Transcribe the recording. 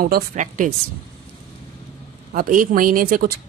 Out of practice. आप एक महीने से कुछ